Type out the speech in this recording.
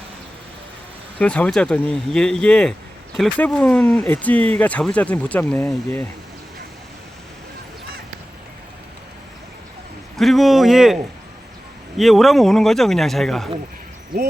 저 잡을 줄 알았더니 이게 갤럭시 7 엣지가 잡을 줄 알았더니 못 잡네 이게. 그리고 얘 오라면 오는 거죠 그냥 자기가. 오.